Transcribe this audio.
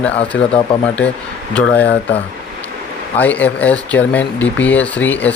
આશીર્વાદ આપવા માટે જોડાયા હતા. IFS chairman DPA Shri S.